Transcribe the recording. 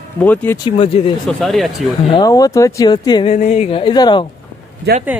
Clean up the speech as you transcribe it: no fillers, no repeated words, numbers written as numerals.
बहुत ही अच्छी मस्जिद है। तो सारी अच्छी होती है। हाँ वो तो अच्छी होती है, मैंने नहीं कहा। इधर आओ, जाते हैं।